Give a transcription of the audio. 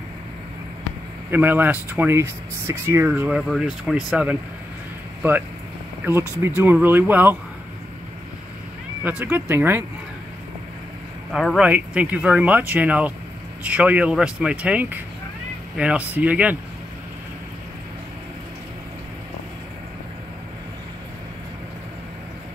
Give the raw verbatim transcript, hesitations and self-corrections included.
in my last twenty-six years, whatever it is, twenty-seven. But it looks to be doing really well. That's a good thing, right? All right, thank you very much, and I'll show you the rest of my tank, and I'll see you again.